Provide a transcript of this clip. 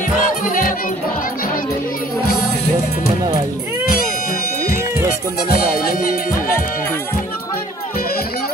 Bose ko mbona bayimenye, bose ko mbona bayimenye iyi ndirimbo.